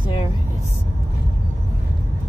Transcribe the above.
There, it's.